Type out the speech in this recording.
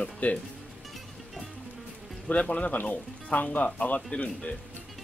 よってフライパンの中の酸が上がってるんで。